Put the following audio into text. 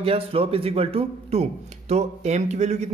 गया slope is equal to 2। तो m की वैल्यू कितनी?